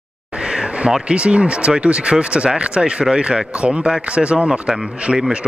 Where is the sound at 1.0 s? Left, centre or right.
Right.